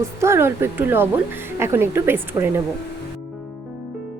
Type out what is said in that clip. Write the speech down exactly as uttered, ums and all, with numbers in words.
পোস্ত আর অল্প একটু লবণ এখন একটু পেস্ট করে নেব।